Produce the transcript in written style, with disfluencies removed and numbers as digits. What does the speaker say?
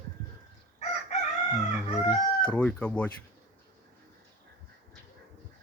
На горі тройка бачу.